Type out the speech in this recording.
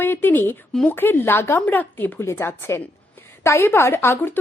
তিনি মুখে লাগাম রাখতে ভুলে যাচ্ছেন। তাই এবার আগরতলা।